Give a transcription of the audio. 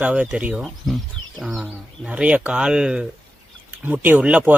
தெரியும். நிறைய கால் முட்டி உள்ளே போகிற.